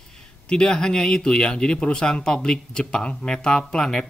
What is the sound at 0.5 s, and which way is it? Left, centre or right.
Speech, left.